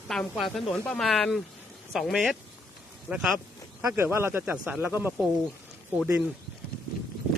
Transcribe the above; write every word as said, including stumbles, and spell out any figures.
ต่ำกว่าถนนประมาณ สอง เมตร นะครับ ถ้าเกิดว่าเราจะจัดสรรแล้วก็มาปูปูดิน